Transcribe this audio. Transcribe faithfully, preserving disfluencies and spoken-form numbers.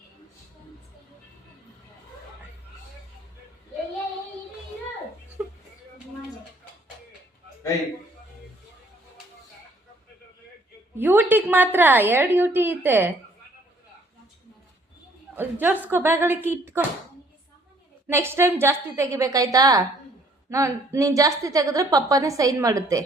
ಯೂಟಿಗೆ ಮಾತ್ರ ಎರಡು ಯೂಟಿ ಐತೆ. ಜೋರ್ಸ್ಕೊ, ಬ್ಯಾಗಳಿಗೆ ಇಟ್ಕೊ. ನೆಕ್ಸ್ಟ್ ಟೈಮ್ ಜಾಸ್ತಿ ತೆಗಿಬೇಕಾಯ್ತಾ? ನಾನು ನೀನು ಜಾಸ್ತಿ ತೆಗೆದ್ರೆ ಪಪ್ಪನೇ ಸೈನ್ ಮಾಡುತ್ತೆ.